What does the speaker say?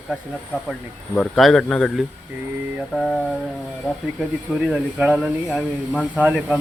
काशीनाथ कापडणे. बरं, काय घटना घडली? ते आता रात्री कधी चोरी झाली कळालं नाही. आम्ही माणसं आले.